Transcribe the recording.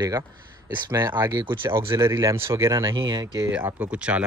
देगा। इसमें आगे कुछ ऑक्सिलरी लैंप्स वगैरह नहीं है कि आपको कुछ चालान।